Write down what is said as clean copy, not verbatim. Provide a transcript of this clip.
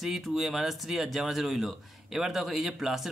3, 2a minus 3 আর যেমন আছে রইলো। এবার দেখো, এই যে প্লাসের।